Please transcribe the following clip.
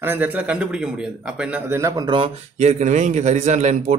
ஆனால் இந்த இடத்துல கண்டுபிடிக்க முடியாது. அப்போ அது என்ன பண்ணுறோம்? ஏற்கனவே இங்கே ஹரிசான் லைன் போட்டு.